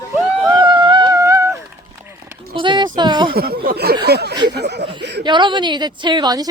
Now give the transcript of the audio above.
고생했어요. 여러분이 이제 제일 많이.